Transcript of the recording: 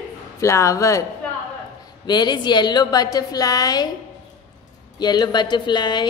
Flower. Flower. Where is yellow butterfly? Yellow butterfly.